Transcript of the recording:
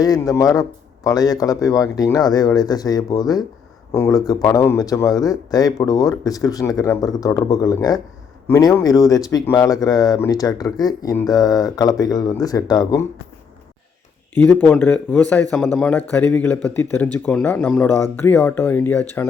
இந்த மாதிரி பழைய கலப்பை வாங்கிட்டிங்கன்னா அதே வேலையை தான் செய்ய போகுது. உங்களுக்கு பணமும் மிச்சமாகுது. தேவைப்படுவோர் டிஸ்கிரிப்ஷனில் இருக்கிற நம்பருக்கு தொடர்பு கொள்ளுங்கள். மினிமம் 20 ஹெச்பிக்கு மேலே இருக்கிற மினி டிராக்டருக்கு இந்த கலப்பைகள் வந்து செட் ஆகும். இது போன்று விவசாய சம்பந்தமான கருவிகளை பற்றி தெரிஞ்சுக்கோன்னா நம்மளோட agri auto India channel.